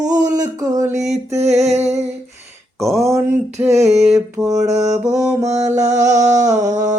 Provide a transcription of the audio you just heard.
ফুল কলিতে কণ্ঠে পড়াবো মালা।